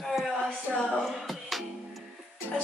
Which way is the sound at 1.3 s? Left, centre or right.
Centre.